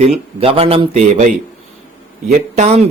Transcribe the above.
கவனம் தேவை. எட்டாம்.